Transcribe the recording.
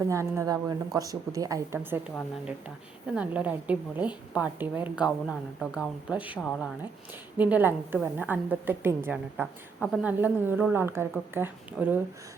അപ്പോൾ ഞാനിന്നതാ വീണ്ടും കുറച്ച് പുതിയ ഐറ്റംസ് ആയിട്ട് വന്നിട്ടുണ്ട് കേട്ടോ. ഇത് നല്ലൊരു അടിപൊളി പാർട്ടി വെയർ ഗൗണാണ് കേട്ടോ. ഗൗൺ പ്ലസ് ഷോളാണ്. ഇതിന്റെ ലെങ്ത്ത് വരുന്നത് 58 ഇഞ്ചാണ് കേട്ടോ. അപ്പോൾ നല്ല നീളമുള്ള ആൾക്കാർക്കൊക്കെ ഒരു